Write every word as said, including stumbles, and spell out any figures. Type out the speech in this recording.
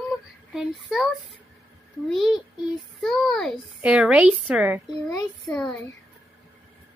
Pencils. Three erasers. Eraser. Eraser.